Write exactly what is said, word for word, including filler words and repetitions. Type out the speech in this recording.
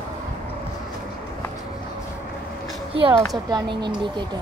Here also turning indicator.